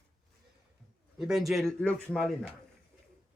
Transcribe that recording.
I będzie luks malina.